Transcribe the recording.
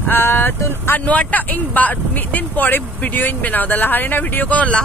ᱛᱚ ᱟᱨ ᱱᱚᱣᱟᱴᱟᱜ ᱤᱧ ᱢᱤᱫ ᱫᱤᱱ ᱯᱚᱨᱮ ᱵᱷᱤᱰᱤᱭᱳᱧ ᱵᱮᱱᱟᱣ ᱮᱫᱟ, ᱞᱟᱦᱟ ᱨᱮᱱᱟᱜ ᱵᱷᱤᱰᱤᱭᱳ ᱠᱚ ᱞᱟᱦᱟ।